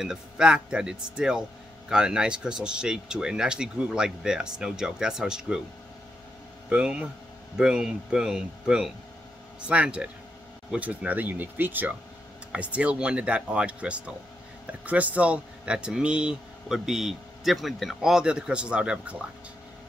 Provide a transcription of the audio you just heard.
And the fact that it still got a nice crystal shape to it and actually grew like this, no joke, that's how it grew. Boom, boom, boom, boom. Slanted, which was another unique feature. I still wanted that odd crystal. That crystal that to me would be different than all the other crystals I would ever collect.